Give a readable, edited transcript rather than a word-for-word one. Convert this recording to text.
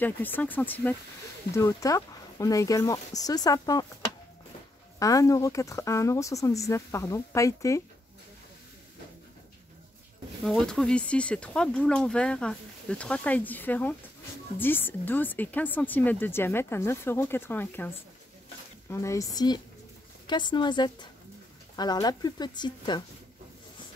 5 cm de hauteur. On a également ce sapin à 1,79 €, pardon, pailleté. On retrouve ici ces trois boules en verre de trois tailles différentes, 10, 12 et 15 cm de diamètre à 9,95 €. On a ici casse-noisette. Alors la plus petite,